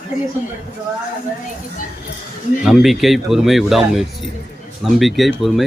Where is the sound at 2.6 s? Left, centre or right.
Centre.